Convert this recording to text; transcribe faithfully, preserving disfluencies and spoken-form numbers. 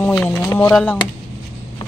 Yan, mura lang.